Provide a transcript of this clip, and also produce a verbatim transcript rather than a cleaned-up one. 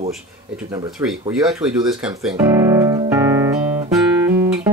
Etude number three, where you actually do this kind of thing.